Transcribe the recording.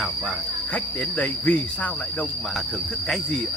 Và khách đến đây vì sao lại đông mà thưởng thức cái gì?